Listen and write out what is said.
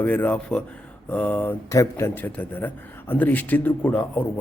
Aware of theft ಅಂತ ಹೇಳ್ತಾ ಇದ್ದಾರೆ. ಅಂದರೆ ಇಷ್ಟಿದ್ರೂ ಕೂಡ ಅವರು.